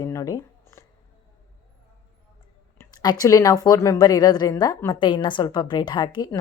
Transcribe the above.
ನೋಡಿ. ಆ್ಯಕ್ಚುಲಿ ನಾವು 4 ಮೆಂಬರ್ ಇರೋದ್ರಿಂದ ಮತ್ತೆ ಇನ್ನೂ ಸ್ವಲ್ಪ ಬ್ರೆಡ್ ಹಾಕಿ.